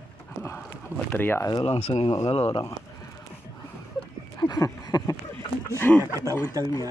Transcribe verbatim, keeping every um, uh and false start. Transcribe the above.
Berteriak itu langsung nengok kalau orang. Ketawa kencang.